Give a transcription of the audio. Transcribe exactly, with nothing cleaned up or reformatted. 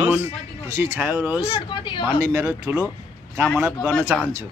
खुसी छायो रहोस् भन्ने मेरो ठुलो कामना गर्न चाहन्छु।